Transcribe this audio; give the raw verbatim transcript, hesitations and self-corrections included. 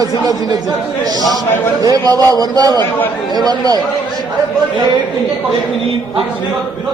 Single, single, single. A Baba, one by one, A one by. एक minute, एक minute.